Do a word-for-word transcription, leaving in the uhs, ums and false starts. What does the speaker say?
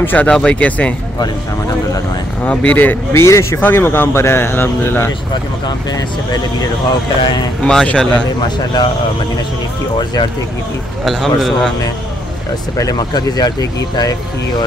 शादाब भाई कैसे हैं? हाँ, बीरे बीरे शिफा के मुकाम पर है अल्हम्दुलिल्लाह। शिफा के मुकाम पे हैं, इससे पहले बीरे रुहा होकर आए हैं माशाअल्लाह। माशाअल्लाह मदीना शरीफ की और ज़ियारतें की थी अल्हम्दुलिल्लाह। हमने इससे पहले मक्का की ज़ियारतें की, ताइफ की और।